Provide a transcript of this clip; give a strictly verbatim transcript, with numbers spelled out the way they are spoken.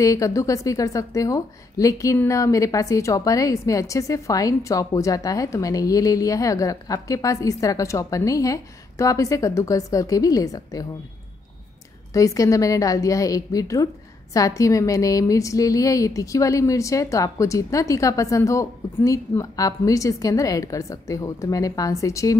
कद्दूकस भी कर सकते हो, लेकिन मेरे पास ये चॉपर है, इसमें अच्छे से फाइन चॉप हो जाता है, तो मैंने ये ले लिया है। अगर आपके पास इस तरह का चॉपर नहीं है तो आप इसे कद्दूकस करके भी ले सकते हो। तो इसके अंदर मैंने डाल दिया है एक बीटरूट, साथ ही में मैंने मिर्च ले ली है। ये तीखी वाली मिर्च है, तो आपको जितना तीखा पसंद हो उतनी आप मिर्च इसके अंदर ऐड कर सकते हो। तो मैंने पाँच से छः।